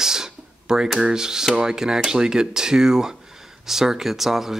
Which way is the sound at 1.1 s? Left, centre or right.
Centre.